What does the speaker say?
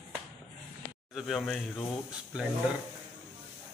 अभी हमें hero Splendor.